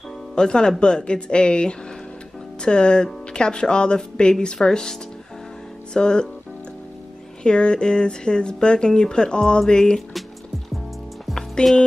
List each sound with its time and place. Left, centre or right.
0.4 s speech: centre
5.9 s speech: left
7.4 s speech: left
11.6 s speech: left